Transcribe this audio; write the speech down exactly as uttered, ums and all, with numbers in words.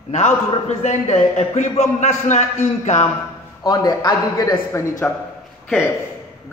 And how to represent the equilibrium national income on the aggregate expenditure curve.